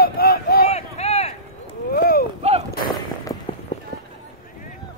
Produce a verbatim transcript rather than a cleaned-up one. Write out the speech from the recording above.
Up, up, up. Whoa.